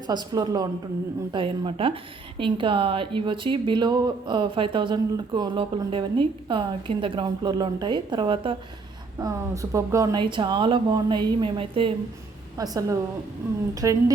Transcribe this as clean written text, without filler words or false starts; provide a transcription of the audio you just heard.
First ఫ్లోర్లో ఉంటాయి అన్నమాట. ఇంకా ఇవి వచ్చి బిలో 5000 లోపల ఉండేవన్నీ కింద గ్రౌండ్ ఫ్లోర్లో ఉంటాయి. తర్వాత సూపర్గా ఉన్నాయి, చాలా బాగున్నాయి. మేమైతే అసలు ట్రెండింగ్.